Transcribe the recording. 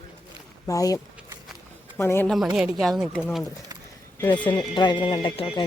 ഭാഗ്യം മണികണ്ഠൻ മണി അടിക്കാതെ നിൽക്കുന്നതുകൊണ്ട് ബസ്സിന് ഡ്രൈവറും കണ്ടക്ടറൊക്കെ.